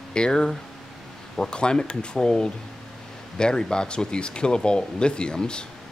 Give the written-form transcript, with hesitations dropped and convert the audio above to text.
Air or climate controlled battery box with these KiloVault lithiums.